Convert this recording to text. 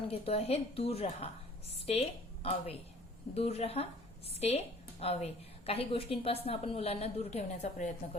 घेतो आहे दूर रहा, stay away. दूर रहा, stay away. काही गोष्टींपासून आपण मुलांना दूर ठेवण्याचा प्रयत्न करतो.